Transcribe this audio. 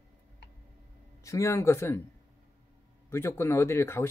중요한 것은 무조건 어디를 가고